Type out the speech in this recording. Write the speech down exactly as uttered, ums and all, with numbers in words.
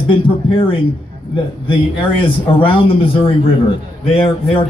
Been preparing the, the areas around the Missouri River. They are, they are.